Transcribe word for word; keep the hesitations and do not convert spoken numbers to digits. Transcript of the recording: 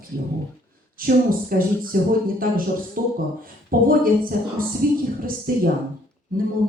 Його. Чому, скажіть, сьогодні так жорстоко поводяться у світі християн, немов